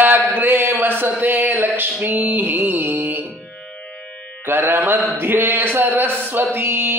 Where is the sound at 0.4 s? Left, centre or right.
Right.